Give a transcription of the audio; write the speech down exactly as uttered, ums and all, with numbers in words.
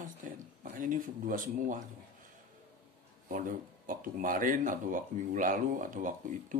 Past tense. Makanya ini verb dua semua tuh. Kalau waktu kemarin atau waktu minggu lalu atau waktu itu.